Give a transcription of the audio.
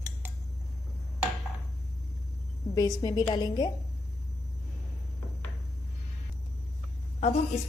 Base में भी डालेंगे। अब हम इस